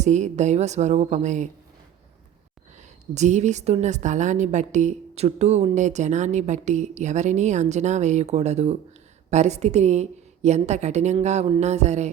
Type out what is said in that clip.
దైవ స్వరూపమే. జీవిస్తున్న స్థలాన్ని బట్టి, చుట్టూ ఉండే జనాన్ని బట్టి ఎవరినీ అంచనా వేయకూడదు. పరిస్థితిని ఎంత కఠినంగా ఉన్నా సరే.